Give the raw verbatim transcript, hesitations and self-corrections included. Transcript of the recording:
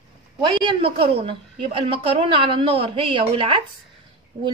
وهي المكرونه. يبقى المكرونه على النار هي والعدس.